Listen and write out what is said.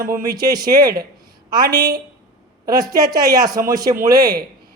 भूमीचे shade आणि रस्त्याच्या या समस्येमुळे.